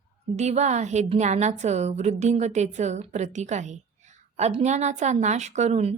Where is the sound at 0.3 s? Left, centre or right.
Right.